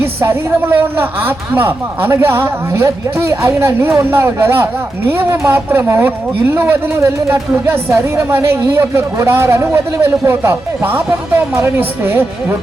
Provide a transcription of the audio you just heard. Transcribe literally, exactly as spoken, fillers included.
ఈ శరీరంలో ఉన్న ఆత్మ అనగా వ్యక్తి అయిన నీవు ఉన్నావు కదా, నీవు మాత్రము ఇల్లు వదిలి వెళ్ళినట్లుగా శరీరం అనే ఈ యొక్క గుడారాన్ని వదిలి వెళ్ళిపోతావు. పాపంతో మరణిస్తే.